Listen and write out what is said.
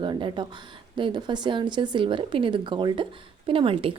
കേട്ടോ. ഇത് ഫസ്റ്റ് കാണിച്ചത് സിൽവർ, പിന്നെ ഇത് ഗോൾഡ്, പിന്നെ മൾട്ടി.